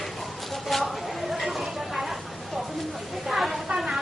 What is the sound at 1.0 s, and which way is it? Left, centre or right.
Chatter, centre.